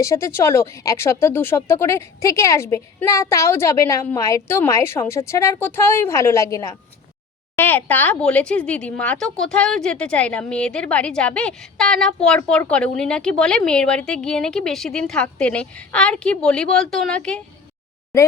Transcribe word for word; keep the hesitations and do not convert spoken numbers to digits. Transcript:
সাথে চলো, এক সপ্তাহ দু সপ্তাহ করে থেকে আসবে। না, তাও যাবে না। মায়ের তো মায়ের সংসার ছাড়া আর কোথাওই ভালো লাগে না। হ্যাঁ, তা বলেছিস দিদি, মা তো কোথাও যেতে চায় না। মেয়েদের বাড়ি যাবে তা না, পর পর করে। উনি নাকি বলে মেয়ের বাড়িতে গিয়ে নাকি বেশি দিন থাকতে নেই। আর কি বলি বলতো ওনাকে। আরে।